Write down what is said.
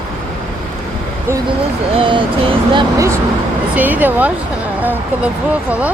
Duydunuz, çeyizlenmiş şeyi de var, kılıfı falan.